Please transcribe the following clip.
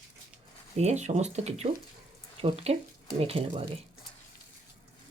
দিয়ে সমস্ত কিছু চটকে মেখে নেবো আগে।